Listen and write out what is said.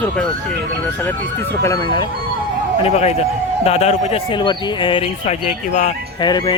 रुपये. ओके, तर सगळं 30-30 रुपयाला मिळणार आहे. आणि बघा, इथं 10-10 रुपयाच्या सेलवरती इयरिंग्स पाहिजे किंवा हेअरबँड.